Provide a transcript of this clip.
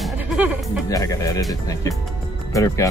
Yeah, I gotta edit it. Thank you. Better have got.